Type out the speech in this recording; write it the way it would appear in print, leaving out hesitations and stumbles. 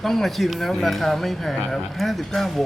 ต้องมาชิมนะครับ ราคาไม่แพงครับ 59 ว